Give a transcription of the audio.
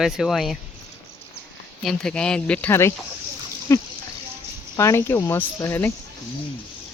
છે હો અહીંયા. એમ થાય કે અહીંયા જ બેઠા રહી. પાણી કેવું મસ્ત હે નહીં?